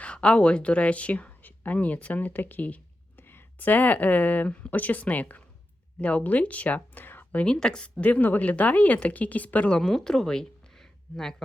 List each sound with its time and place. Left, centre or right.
0.0 s speech: centre
3.2 s speech: left
7.4 s speech: centre
7.9 s speech: left
9.7 s speech: centre